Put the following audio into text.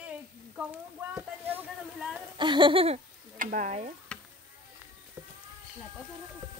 Con un huevo teníamos que hacer milagro. Vaya. La cosa.